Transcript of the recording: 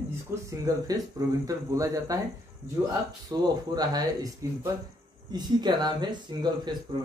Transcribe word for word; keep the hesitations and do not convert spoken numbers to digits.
जिसको single phase प्रोवेंटर बोला जाता है, जो आप शो ऑफ हो रहा है स्क्रीन पर, इसी का नाम है सिंगल फेस।